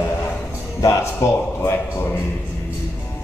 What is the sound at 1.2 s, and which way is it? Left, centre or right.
Speech, left.